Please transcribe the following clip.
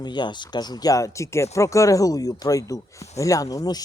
Я ж кажу, я тільки прокоригую, пройду, гляну, ну.